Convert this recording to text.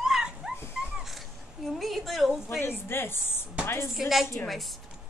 You mean little thing. What is this? Why is this here?